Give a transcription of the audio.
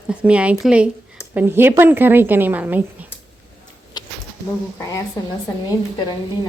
असं मी ऐकलंय, पण हे पण खरं आहे का नाही मला माहीत नाही. बघू काय असं नसेल. मेहंदी तर रंगली ना.